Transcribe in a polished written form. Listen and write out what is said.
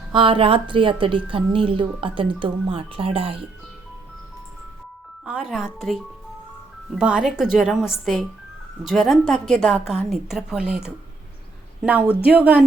ఆ రాత్రి అతడి కన్నీళ్లు అతనితో మాట్లాడాయి. ఆ రాత్రి భార్యకు జ్వరం వస్తే జ్వరం తగ్గేదాకా నిద్రపోలేదు. నా ఉద్యోగాన్ని.